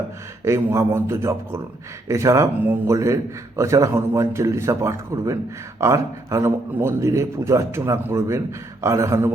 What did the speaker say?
এই মহামন্ত্র জপ করুন। এছাড়া হনুমান চল্লিশা পাঠ করবেন, আর হনুমান মন্দিরে পূজা অর্চনা করবেন, আর হনুমান।